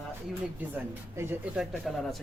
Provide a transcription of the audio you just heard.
Unique design, এই যে এটা একটা কালার আছে।